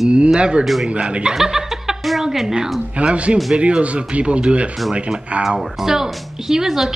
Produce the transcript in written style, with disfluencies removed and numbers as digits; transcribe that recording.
Never doing that again. We're all good now. And I've seen videos of people do it for like an hour. So he was